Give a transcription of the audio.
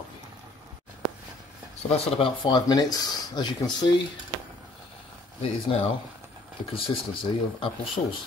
So that's at about 5 minutes. As you can see, it is now the consistency of apple sauce.